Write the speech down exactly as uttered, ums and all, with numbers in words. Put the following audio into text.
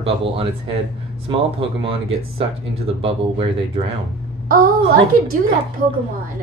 Bubble on its head. Small Pokemon get sucked into the bubble where they drown. Oh, I could do that Pokemon.